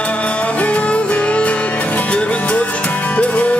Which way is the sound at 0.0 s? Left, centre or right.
Left.